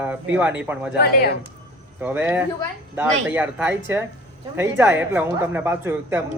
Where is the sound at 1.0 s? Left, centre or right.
Left.